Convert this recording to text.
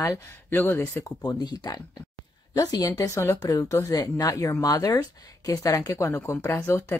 Luego de ese cupón digital. Los siguientes son los productos de Not Your Mother's, que estarán que cuando compras dos te